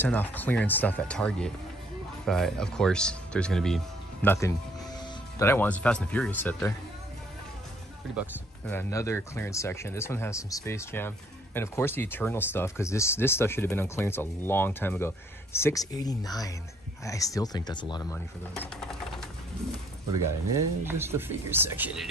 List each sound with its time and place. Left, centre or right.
0.0 s speech: centre
8.6 s speech: centre
18.6 s sewing machine: centre
20.5 s speech: centre